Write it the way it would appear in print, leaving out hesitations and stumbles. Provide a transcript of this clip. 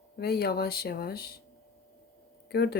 Və yavaş-yavaş gördünüz.